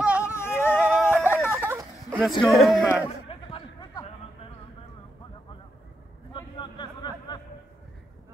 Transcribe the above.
Let's go, man.